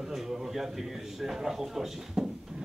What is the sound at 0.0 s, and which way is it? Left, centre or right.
Speech, centre.